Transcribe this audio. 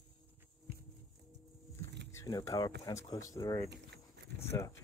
There's no power plants close to the road, so.